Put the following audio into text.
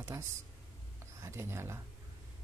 Atas, nah, dia nyala.